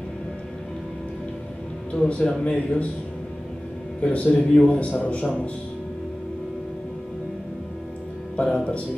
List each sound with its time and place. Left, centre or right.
1.9 s speech: left
4.0 s speech: left
8.4 s speech: left